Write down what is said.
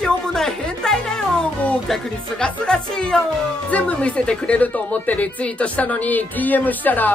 ようもない変態だよ。もう逆にすがすがしいよ。全部見せてくれると思ってリツイートしたのに DM したら。